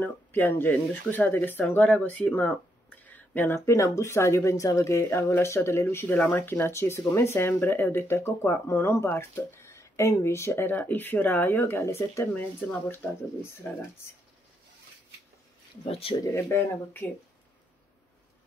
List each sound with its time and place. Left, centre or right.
0.0 s speech: left
12.4 s speech: left
16.3 s speech: left